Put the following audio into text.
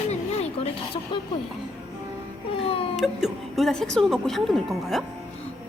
는요, 이거를 다 섞을 거예요. 뀨뀨. 여기다 색소도 넣고 향도 넣을 건가요?